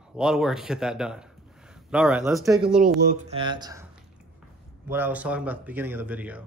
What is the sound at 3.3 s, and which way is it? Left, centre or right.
Speech, centre.